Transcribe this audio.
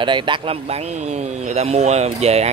Ở đây đắt lắm, bán người ta mua về ăn.